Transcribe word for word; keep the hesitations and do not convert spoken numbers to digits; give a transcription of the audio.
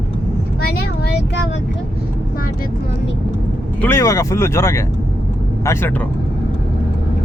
ಮನೆ ಹೊಲ್ಕೋಬೇಕು ಮಾಡ್ಬೇಕು ಮಮ್ಮಿ. ತುಳಿ ಇವಾಗ ಫುಲ್ಲು ಜೋರಾಗೆ ಆಕ್ಸಿಲೇಟ್ರು.